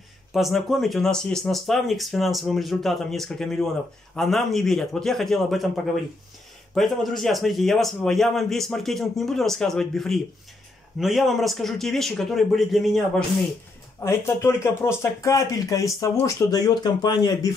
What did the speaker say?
Познакомить. У нас есть наставник с финансовым результатом несколько миллионов, а нам не верят. Вот я хотел об этом поговорить. Поэтому, друзья, смотрите, я вам весь маркетинг не буду рассказывать BeFree, но я вам расскажу те вещи, которые были для меня важны. А это только просто капелька из того, что дает компания BeFree.